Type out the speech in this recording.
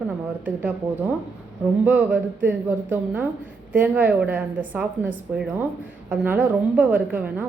நம்ம வறுத்துக்கிட்டால் போதும். ரொம்ப வறுத்தோம்னா தேங்காயோட அந்த சாஃப்ட்னஸ் போயிடும். அதனால் ரொம்ப வறுக்க வேணாம்.